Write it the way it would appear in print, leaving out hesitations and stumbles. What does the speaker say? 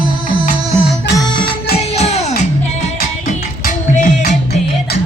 தாந்தையா. பூவெடுத்து.